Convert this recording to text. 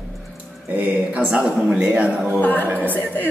Casada com uma mulher, Claro, com certeza.